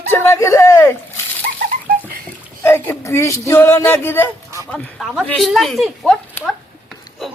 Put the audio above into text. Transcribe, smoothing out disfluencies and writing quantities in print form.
হচ্ছে নাকি রে? এই কি বৃষ্টি হলো নাকি রে? আবার বৃষ্টি। চিল্লাচ্ছি, ওঠ ওঠ।